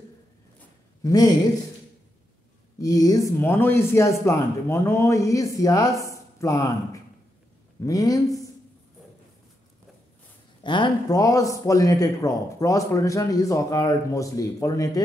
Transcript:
Maize is monoecious plant. Monoecious plant means and cross-pollinated crop. Cross-pollination is occurred mostly.